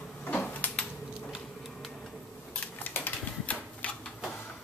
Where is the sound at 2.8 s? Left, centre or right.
Left.